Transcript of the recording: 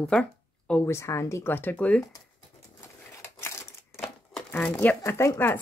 Over, always handy, glitter glue. And yep, I think that's